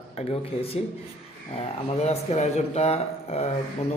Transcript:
আগেও খেয়েছি। আমাদের আজকের আয়োজনটা বন্ধু।